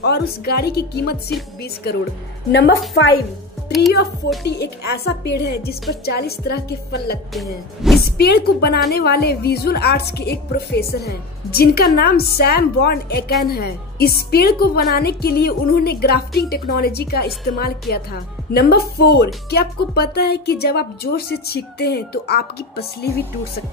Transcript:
और उस गाड़ी की कीमत सिर्फ 20 करोड़। Number 5, tree of 40 एक ऐसा पेड़ है जिस पर 40 तरह के फल लगते हैं। इस पेड़ को बनाने वाले विजुअल आर्ट्स के एक प्रोफेसर हैं जिनका नाम सैम वॉन एकेन है। इस पेड़ को बनाने के लिए उन्होंने ग्राफ्टिंग टेक्नोलॉजी का इस्तेमाल किया था। नंबर 4, क्या आपको पता है कि जब आप जोर से छींकते हैं तो आपकी पसली भी टूट सकती।